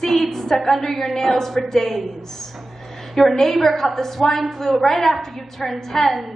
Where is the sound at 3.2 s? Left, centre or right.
Centre.